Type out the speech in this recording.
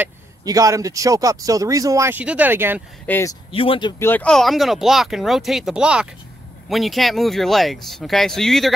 You got him to choke up. So the reason why she did that again is you went to be like, oh, I'm going to block and rotate the block when you can't move your legs, okay? So you either